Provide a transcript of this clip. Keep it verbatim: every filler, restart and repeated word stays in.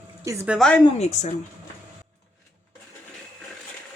І збиваємо міксером.